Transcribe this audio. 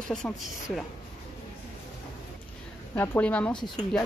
66 ceux-là. Là, pour les mamans, c'est celui-là.